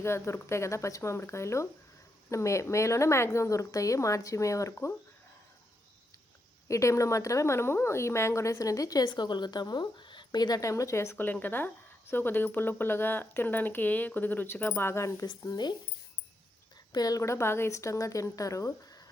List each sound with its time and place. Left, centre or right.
0.0 s a woman's voice: left
6.7 s a woman's voice: left
10.6 s speech: left
15.3 s speech: left
16.9 s a woman's voice: left
17.2 s a woman's voice: left